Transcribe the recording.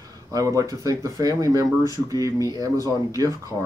I would like to thank the family members who gave me Amazon gift cards.